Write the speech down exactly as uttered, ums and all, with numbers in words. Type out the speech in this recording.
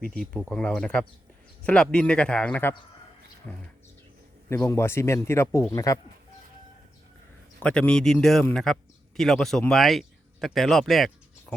วิธีปลูกของเรานะครับ สำหรับดินในกระถางนะครับ อ่า ในวงบ่อซีเมนต์ที่เราปลูกนะครับ ก็จะมีดินเดิมนะครับ ที่เราผสมไว้ตั้งแต่รอบแรกของ